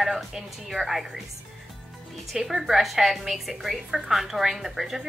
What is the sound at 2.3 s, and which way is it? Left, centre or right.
A woman's voice, centre.